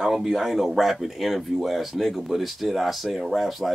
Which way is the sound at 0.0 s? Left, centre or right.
Centre.